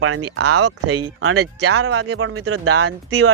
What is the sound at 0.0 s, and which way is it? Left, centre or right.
Speech, right.